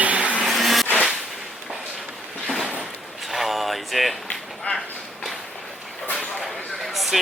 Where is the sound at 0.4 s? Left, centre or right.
Centre.